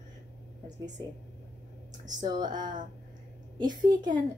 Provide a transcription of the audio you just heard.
as we say. So if we can